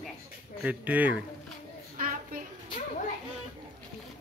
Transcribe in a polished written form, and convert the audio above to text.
Gede. Apik.